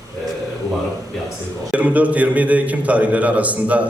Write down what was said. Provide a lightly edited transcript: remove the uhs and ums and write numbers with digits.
Umarım bir aksilik olmaz. 24-27 Ekim tarihleri arasında.